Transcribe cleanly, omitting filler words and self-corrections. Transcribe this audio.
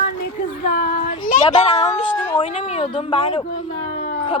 Ne kızlar? Ya ben almıştım, oynamıyordum. Ben Legolar.